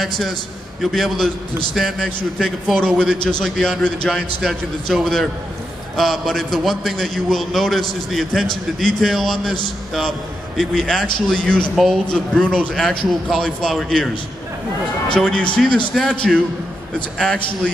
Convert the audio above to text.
Access. You'll be able to stand next to it, take a photo with it, just like the Andre the Giant statue that's over there. But if the one thing that you will notice is the attention to detail on this, we actually use molds of Bruno's actual cauliflower ears. So when you see the statue, it's actually